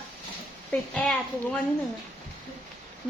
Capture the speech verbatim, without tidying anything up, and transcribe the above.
ติดแอร์ถูกรางวัลที่หนึ่งอะ